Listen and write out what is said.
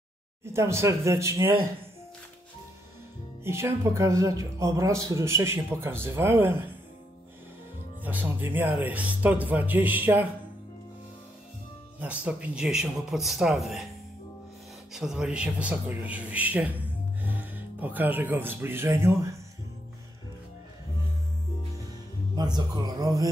Witam serdecznie i chciałem pokazać obraz, który wcześniej pokazywałem. To są wymiary 120 na 150 u podstawy. 120 wysokość oczywiście. Pokażę go w zbliżeniu. Bardzo kolorowy.